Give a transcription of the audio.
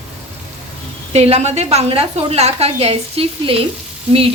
तेलामध्ये बांगडा सोडला का गॅसची फ्लेम.